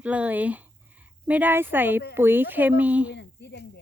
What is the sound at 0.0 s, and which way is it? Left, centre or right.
Speech, centre.